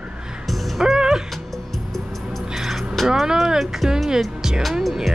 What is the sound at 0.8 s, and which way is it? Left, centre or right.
Music, centre.